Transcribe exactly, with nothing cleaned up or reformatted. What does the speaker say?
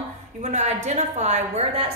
You want to identify where that